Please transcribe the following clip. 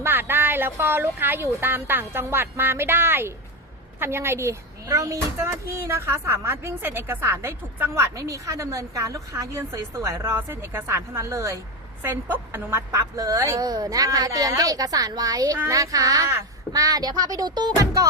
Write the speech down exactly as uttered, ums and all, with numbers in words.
บาทได้แล้วก็ลูกค้าอยู่ตามต่างจังหวัดมาไม่ได้ ทำยังไงดี เรามีเจ้าหน้าที่นะคะ สามารถวิ่งเซ็นเอกสารได้ทุกจังหวัดไม่มีค่าดำเนินการลูกค้ายืนสวยๆ รอเซ็นเอกสารเท่านั้นเลย เซ็นปุ๊บอนุมัติปั๊บเลย เออนะคะ เตรียมแค่เอกสารไว้นะคะ มาเดี๋ยวพาไปดูตู้กันก่อน.